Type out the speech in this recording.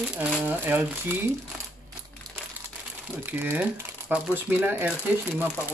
LG. Okey, 49 LH 540.